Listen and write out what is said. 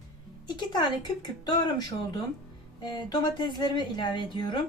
2 tane küp küp doğramış olduğum domateslerimi ilave ediyorum.